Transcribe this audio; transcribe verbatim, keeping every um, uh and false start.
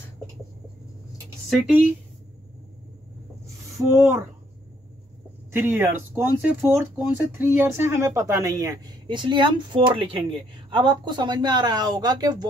city for three years. कौन से four कौन से थ्री इयर्स हैं हमें पता नहीं है, इसलिए हम फोर लिखेंगे। अब आपको समझ में आ रहा होगा कि।